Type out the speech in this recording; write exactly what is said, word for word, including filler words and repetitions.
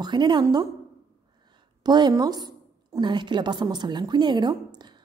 Generando, podemos, una vez que lo pasamos a blanco y negro,